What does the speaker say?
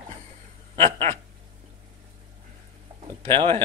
A powerhouse.